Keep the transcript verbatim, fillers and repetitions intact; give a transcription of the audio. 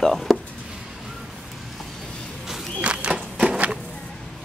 Go.